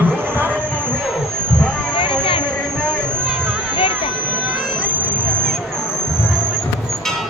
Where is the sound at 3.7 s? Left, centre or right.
Left.